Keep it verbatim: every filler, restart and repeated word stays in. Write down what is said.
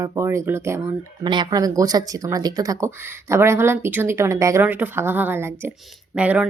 পর এগুলো কেমন, মানে এখন আমি গোছাচ্ছি, তোমরা দেখতে থাকো। তারপরে আমি ভাবলাম পিছন দিকটা মানে ব্যাকগ্রাউন্ড একটু ফাঁকা ফাঁকা লাগছে, ব্যাকগ্রাউন্ড।